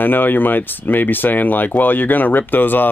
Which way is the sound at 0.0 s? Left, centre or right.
Left.